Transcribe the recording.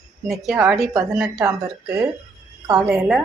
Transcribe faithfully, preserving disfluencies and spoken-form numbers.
இன்றைக்கி ஆடி பதினெட்டாம் பெருக்கு காலையில்.